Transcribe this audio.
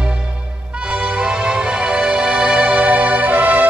(no speech)